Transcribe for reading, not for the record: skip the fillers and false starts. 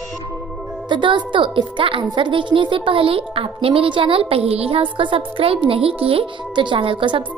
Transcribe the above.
तो दोस्तों, इसका आंसर देखने से पहले आपने मेरे चैनल पहेली हाउस को सब्सक्राइब नहीं किए तो चैनल को सब्सक्राइब।